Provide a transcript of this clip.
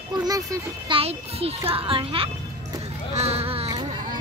School में सिर्फ tight शीशा और है।